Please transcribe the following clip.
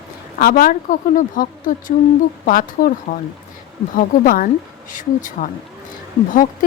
আবার কখনো ভক্ত চুম্বক পাথর হন, ভগবান সূচ হন। ভক্তের।